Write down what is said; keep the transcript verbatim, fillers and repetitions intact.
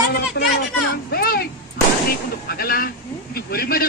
నీకు పగలా? ఇది ఒరిమడి.